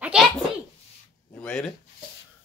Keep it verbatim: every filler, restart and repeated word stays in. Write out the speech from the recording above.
I can't see. You made it?